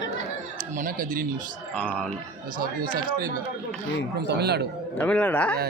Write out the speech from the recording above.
Mana Kadiri News. అవును. Subscriber from Tamil Nadu. తమిళనాడా?